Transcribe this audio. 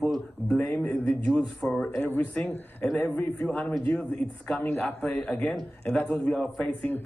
Blame the Jews for everything, and every few hundred years it's coming up again, and that's what we are facing.